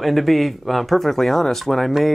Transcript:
And to be perfectly honest, when I